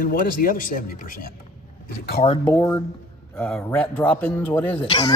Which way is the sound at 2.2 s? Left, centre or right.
Centre.